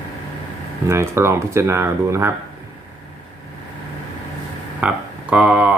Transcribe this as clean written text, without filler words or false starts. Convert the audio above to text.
ไงก็ลองพิจารณาดูนะครับ ครับก็